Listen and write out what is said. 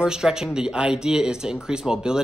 We're stretching, the idea is to increase mobility.